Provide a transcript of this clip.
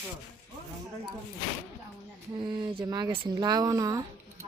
এই যে মা গেছেন লাউ না।